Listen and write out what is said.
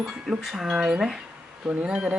ลูกชายไหมตัวนี้น่าจะได้